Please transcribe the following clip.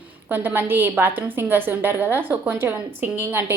కొంతమంది bathroom singers ఉంటారు కదా, సో కొంచెం సింగింగ్ అంటే.